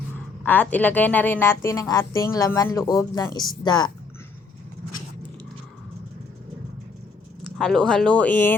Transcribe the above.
At ilagay na rin natin ang ating laman loob ng isda. Halu-haluin.